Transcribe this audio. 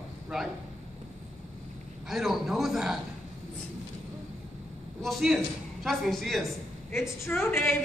Right? I don't know that. Well, she is. Trust me, she is. It's true, Davy.